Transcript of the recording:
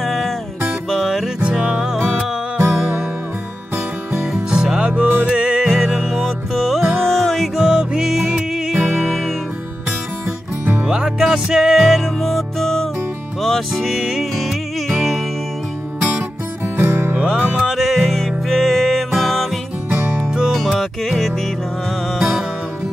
একবার চাও, সাগরের মতোই গভীর, আকাশের মতো অসীম, আমার এই প্রেম আমি তোমাকে দিলাম।